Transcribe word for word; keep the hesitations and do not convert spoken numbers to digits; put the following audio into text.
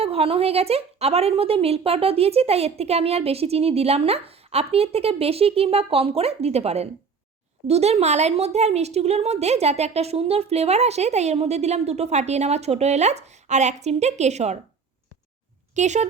ঘন হয়ে গেছে। আবার এর মধ্যে মিল্ক পাউডার দিয়েছি, তাই এর থেকে আমি আর বেশি চিনি দিলাম না। আপনি এর থেকে বেশি কিংবা কম করে দিতে পারেন। দুধের মালাইয়ের মধ্যে আর মিষ্টিগুলোর মধ্যে যাতে একটা সুন্দর ফ্লেভার আসে, তাই এর মধ্যে দিলাম দুটো ফাটিয়ে নেওয়া ছোটো এলাচ আর এক চিমটে কেশর। কেশর।